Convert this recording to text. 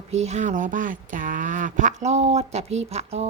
พี่500 บาทจ้าพระรอดจ้ะพี่พระรอด